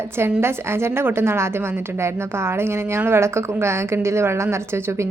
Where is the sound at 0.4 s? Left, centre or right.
Right.